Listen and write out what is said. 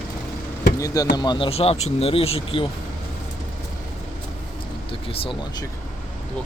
Ніде нема ні ржавчин, ні рижиків. Ось такий салончик.